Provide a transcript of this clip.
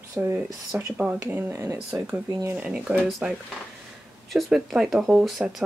So it's such a bargain and it's so convenient, and it goes like just with like the whole setup.